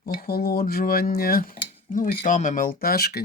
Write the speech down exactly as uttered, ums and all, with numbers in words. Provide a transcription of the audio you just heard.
Охолоджування. Ну і там М Л Т-шки.